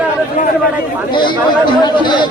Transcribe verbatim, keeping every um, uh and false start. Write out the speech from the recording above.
এই ঐতিহাসিক।